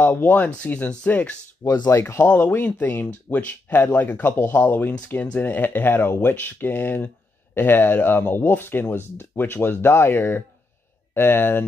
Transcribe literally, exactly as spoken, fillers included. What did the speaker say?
one season six was like Halloween themed, which had like a couple Halloween skins in it. It had a witch skin, it had um, a wolf skin was which was dire, and.